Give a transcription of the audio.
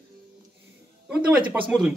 Вот давайте посмотрим.